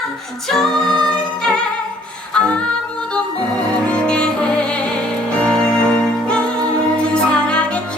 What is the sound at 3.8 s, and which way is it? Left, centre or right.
Music, centre.